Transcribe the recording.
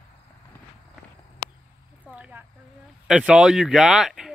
That's all I got for you. That's all you got?